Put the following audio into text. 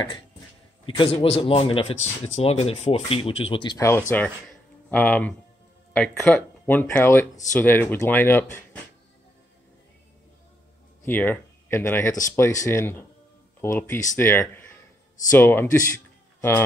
Because it wasn't long enough, it's longer than 4 feet, which is what these pallets are. I cut one pallet so that it would line up here, and then I had to splice in a little piece there. So I'm just